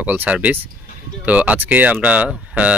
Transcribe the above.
সকল সার্ভিস। তো আজকে আমরা